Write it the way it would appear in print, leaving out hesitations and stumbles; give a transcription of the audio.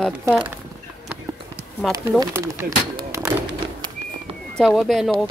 Pain matelot تا هو ب 1.80.